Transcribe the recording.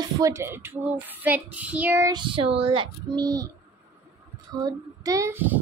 Foot, it will fit here, so let me put this.